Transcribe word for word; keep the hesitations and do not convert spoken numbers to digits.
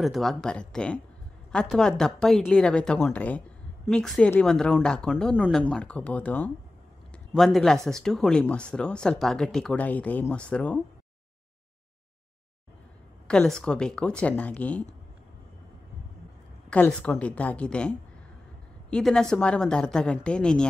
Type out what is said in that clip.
ಮೃದುವಾಗಿ ಬರುತ್ತೆ. ಅಥವಾ ದಪ್ಪ ಇಡ್ಲಿ ರವೆ ತೊಗೊಂಡ್ರೆ ಮಿಕ್ಸಿಯಲ್ಲಿ ಒಂದು ರೌಂಡ್ ಹಾಕ್ಕೊಂಡು ನುಣ್ಣಗೆ ಮಾಡ್ಕೋಬೋದು. ಒಂದು ಗ್ಲಾಸಷ್ಟು ಹುಳಿ ಮೊಸರು, ಸ್ವಲ್ಪ ಗಟ್ಟಿ ಕೂಡ ಇದೆ ಈ ಮೊಸರು. ಕಲಿಸ್ಕೋಬೇಕು ಚೆನ್ನಾಗಿ. ಕಲಿಸ್ಕೊಂಡಿದ್ದಾಗಿದೆ. ಇದನ್ನು ಸುಮಾರು ಒಂದು ಅರ್ಧ ಗಂಟೆ ನೆನೆ.